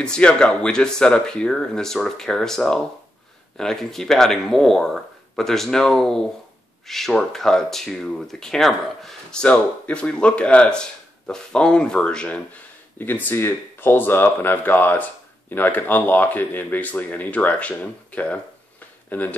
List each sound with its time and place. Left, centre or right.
0.0 s speech: centre
13.0 s speech: left